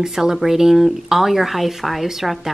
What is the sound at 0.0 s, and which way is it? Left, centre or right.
A woman's voice, centre.